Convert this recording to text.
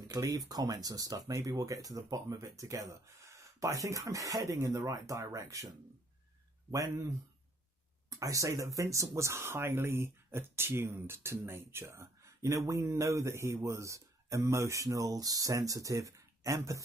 Leave comments and stuff. Maybe we'll get to the bottom of it together. But I think I'm heading in the right direction when I say that Vincent was highly attuned to nature. You know, we know that he was emotional, sensitive, empathetic.